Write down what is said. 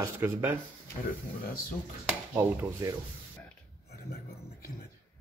Ezt közben. Erőt nullázzuk. Auto zero. Várj, megvárom, míg kimegy.